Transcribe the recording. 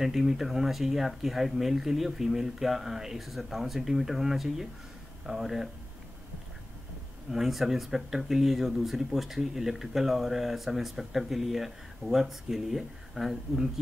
Centimetre होना चाहिए आपकी हाइट मेल के लिए, फीमेल का 157 सेंटीमीटर होना चाहिए। और वहीं सब इंस्पेक्टर के लिए जो दूसरी पोस्ट थी इलेक्ट्रिकल और सब इंस्पेक्टर के लिए वर्क्स के लिए, उनकी।